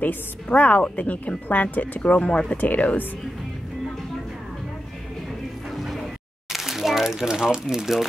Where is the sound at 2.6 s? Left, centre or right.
Left.